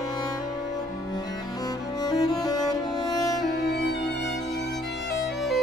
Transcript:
(no speech)